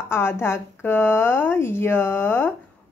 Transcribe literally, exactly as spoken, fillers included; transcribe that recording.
आधा क य।